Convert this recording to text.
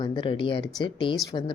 வந்து ரெடி ஆயிடுச்சு. டேஸ்ட் வந்து.